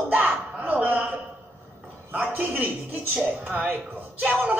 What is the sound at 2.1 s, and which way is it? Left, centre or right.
Speech, right.